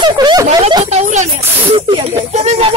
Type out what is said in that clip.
Malah tawuran ya. Ya guys.